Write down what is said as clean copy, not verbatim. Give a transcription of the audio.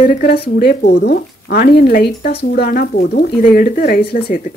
இருக்கிற சூடே போதும். ஆனியன் லைட்டாக சூடானா போதும். இதை எடுத்து ரைஸில் சேர்த்துக்கலாம்.